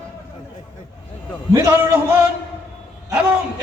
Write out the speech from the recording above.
মিজানুর রহমান এবং।